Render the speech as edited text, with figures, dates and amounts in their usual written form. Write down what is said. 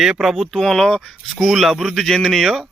ఏ ప్రభుత్వంలో స్కూళ్ళు అభివృద్ధి చెందినాయో.